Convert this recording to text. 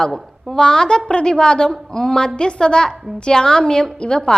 വാദപ്രതിവാദം, മധ്യസ്ഥത, ജാമ്യം ഇവ.